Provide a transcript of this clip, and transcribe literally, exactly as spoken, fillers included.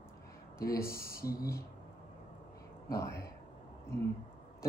Det vil jeg sige. Nej. Mm.